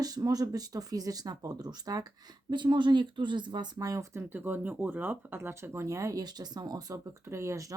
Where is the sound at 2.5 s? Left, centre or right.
Right.